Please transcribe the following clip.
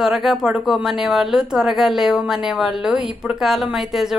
త్వరగా పడుకోమనేవాళ్ళు, త్వరగా లేవమనేవాళ్ళు. ఇప్పుడు కాలం అయితే.